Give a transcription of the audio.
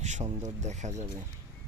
সুন্দর দেখা যাবে।